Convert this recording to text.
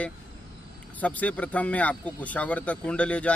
सबसे प्रथम मैं आपको कुशावर्त कुंड ले जाए।